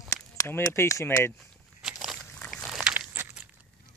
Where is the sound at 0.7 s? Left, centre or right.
Left.